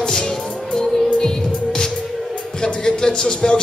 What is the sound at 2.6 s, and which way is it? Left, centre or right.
Speech, centre.